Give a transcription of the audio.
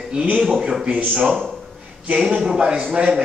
Λίγο πιο πίσω και είναι γκρουπαρισμένες.